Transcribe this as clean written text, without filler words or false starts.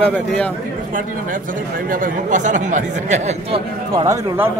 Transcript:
بیٹھے آ۔ پیپلز پارٹی نے نائب صدر بنائی اوڑیا، بھائی ہن پاسا نہ ماری سکے۔ تہاڑا بھی رولا۔